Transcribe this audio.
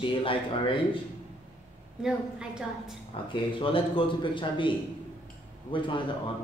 Do you like orange? No, I don't. Okay, so let's go to picture B. Which one is the odd